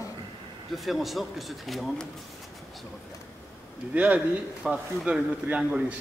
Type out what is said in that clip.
De faire en sorte que ce triangle se referme. L'idea è di far chiudere i due triangoli insieme.